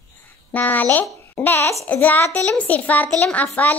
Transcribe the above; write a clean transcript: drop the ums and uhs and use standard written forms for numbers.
4. Dash ദാത്തിലും സിഫാത്തിലും അഫാലിലും.